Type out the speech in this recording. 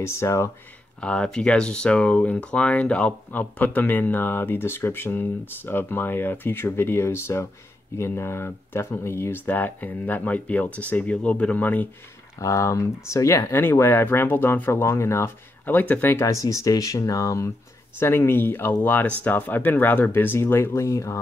So if you guys are so inclined, I'll put them in the descriptions of my future videos, so you can definitely use that, and that might be able to save you a little bit of money. So yeah, anyway, I've rambled on for long enough. I'd like to thank ICStation sending me a lot of stuff. I've been rather busy lately.